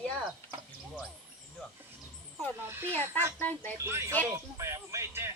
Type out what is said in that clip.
พ่อน้องเปียตัดตั้งแต่ตี 7